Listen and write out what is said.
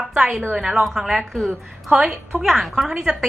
ใจเลยนะ ลองครั้งแรกคือ เฮ้ย ทุกอย่างค่อนข้างที่จะติ